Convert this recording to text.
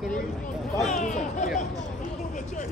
Yeah.